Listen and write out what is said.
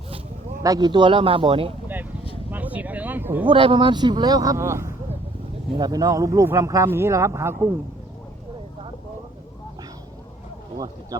ได้กี่ตัวแล้วมาบ่อนี้ โอ้โหได้ประมาณ10แล้วครับ นี่แหละพี่น้องรูปๆคลำๆอย่างนี้แหละครับ หากุ้ง ผมว่าสิจับ